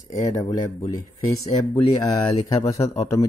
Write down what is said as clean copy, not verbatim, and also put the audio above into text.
AFF বুলি, fetch app বুলি লিখাৰ পাছত automatic.